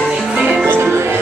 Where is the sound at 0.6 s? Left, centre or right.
Right.